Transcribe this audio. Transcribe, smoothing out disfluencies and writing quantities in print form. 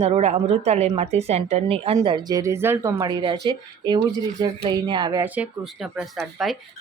નરોડા અમૃતાલયમાંથી સેન્ટરની અંદર જે રિઝલ્ટો મળી રહ્યા છે, એવું જ રિઝલ્ટ લઈને આવ્યા છે કૃષ્ણ પ્રસાદભાઈ.